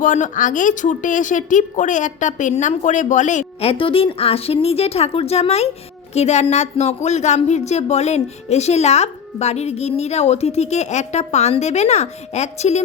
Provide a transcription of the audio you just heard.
আগেই ছুটে এসে টিপ করে একটা পেন্নাম করে বলে, এতদিন আসেননি যে ঠাকুর জামাই? কেদারনাথ নকল গাম্ভীর্যে বলেন, এসে লাভ, বাড়ির গিন্নিরা অতিথিকে একটা পান দেবে না? এক ছিলিম।